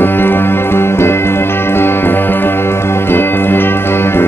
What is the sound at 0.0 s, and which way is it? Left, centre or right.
Music, left.